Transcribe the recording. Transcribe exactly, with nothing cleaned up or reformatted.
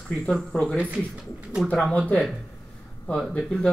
Scriitori progresiști, ultramoderni. De pildă,